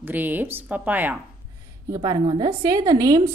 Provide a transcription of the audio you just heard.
grapes, papaya. இங்கே பாருங்க வந்து say the names.